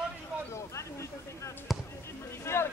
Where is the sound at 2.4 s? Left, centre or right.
Left.